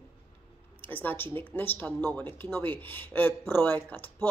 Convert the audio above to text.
Znači, nešto novo, neki novi projekat,